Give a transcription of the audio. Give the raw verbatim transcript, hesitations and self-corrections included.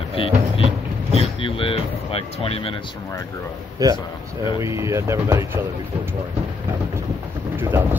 Pete, Pete, you, you live like twenty minutes from where I grew up. Yeah, so, and we had never met each other before touring two thousand.